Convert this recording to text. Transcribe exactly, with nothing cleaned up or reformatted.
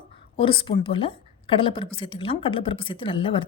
ஒரு ஸ்பூன் போல் கடலைப்பருப்பு சேர்த்துக்கலாம். கடலைப்பருப்பு சேர்த்து நல்லா வறுத்து.